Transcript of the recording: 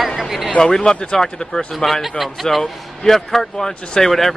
Well, we'd love to talk to the person behind the film, so you have carte blanche to say whatever.